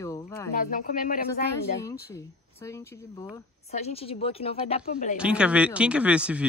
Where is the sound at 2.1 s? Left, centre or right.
Centre.